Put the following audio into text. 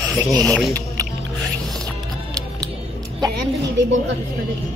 Ba't ko Mario? And Anthony, they both got suspended.